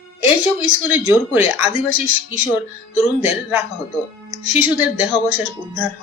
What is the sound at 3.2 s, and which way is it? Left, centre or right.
Speech, centre.